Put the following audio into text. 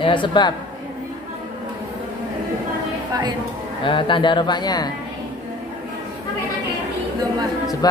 Sebab. Fa'il. Tanda rofaknya. Dhammah. Sebab.